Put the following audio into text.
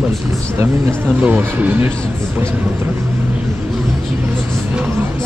También están los souvenirs que puedes encontrar.